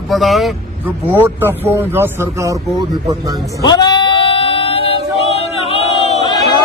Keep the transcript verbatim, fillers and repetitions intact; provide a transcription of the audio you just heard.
बड़ा है जो बहुत टफ होगा सरकार को निपटना इनसे।